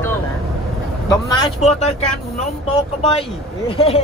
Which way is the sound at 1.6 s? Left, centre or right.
Left.